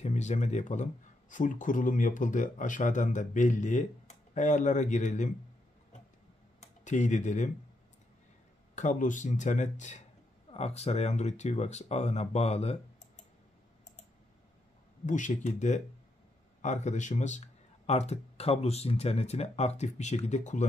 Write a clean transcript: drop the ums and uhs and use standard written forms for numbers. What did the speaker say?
Temizleme de yapalım. Full kurulum yapıldı. Aşağıdan da belli. Ayarlara girelim. Teyit edelim. Kablosuz internet Aksaray Android TV Box ağına bağlı. Bu şekilde arkadaşımız artık kablosuz internetini aktif bir şekilde kullanıyor.